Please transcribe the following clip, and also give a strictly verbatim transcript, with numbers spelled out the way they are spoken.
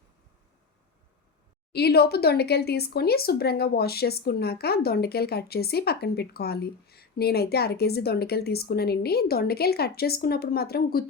ఈలోపు దొండకాయలు తీసుకొని శుభ్రంగా వాష్ చేసుకున్నాక దొండకాయలు కట్ చేసి పక్కన పెట్టుకోవాలి. నేనైతే అర కేజీ దొండకాయలు తీసుకున్నానండి. దొండకాయలు కట్ చేసుకున్నప్పుడు మాత్రం గుత్తి.